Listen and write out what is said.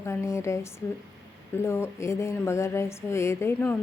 కానీ రైస్లో ఏదైనా బగారా రైస్ ఏదైనా.